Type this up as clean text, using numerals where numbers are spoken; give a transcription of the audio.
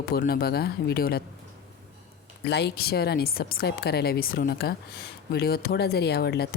पूर्ण बघा. व्हिडिओला लाईक, शेअर आणि सबस्क्राईब करायला विसरू नका. व्हिडिओ थोडा जरी आवडला तर.